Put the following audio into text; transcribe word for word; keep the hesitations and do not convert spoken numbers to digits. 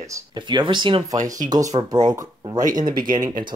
If you ever seen him fight, he goes for broke right in the beginning until